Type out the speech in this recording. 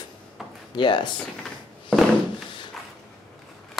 Yes.